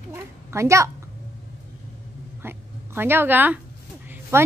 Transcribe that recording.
Qhov ncauj. Qhov ncauj ko.